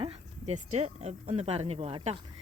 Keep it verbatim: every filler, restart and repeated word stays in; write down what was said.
Just ഒന്ന് പറഞ്ഞു പോകാം കേട്ടോ.